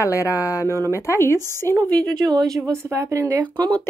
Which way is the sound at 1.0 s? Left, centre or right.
Left.